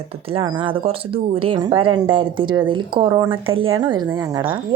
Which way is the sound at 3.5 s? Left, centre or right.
Right.